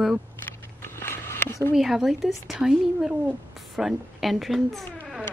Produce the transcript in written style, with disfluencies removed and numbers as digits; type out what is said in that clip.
Also, we have like this tiny little front entrance.